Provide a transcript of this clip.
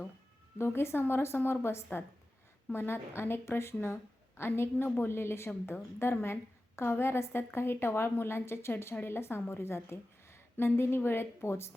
दोघे समोरासमोर बसतात. मनात अनेक प्रश्न, अनेक न बोललेले शब्द. दरम्यान, काव्या रस्त्यात काही टवाळ मुलांच्या छेडछाडीला सामोरी जाते. नंदिनी वेळेत पोहोचते.